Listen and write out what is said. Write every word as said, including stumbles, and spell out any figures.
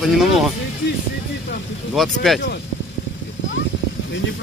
Не намного. Сиди, сиди там, ты двадцать пять. Ты не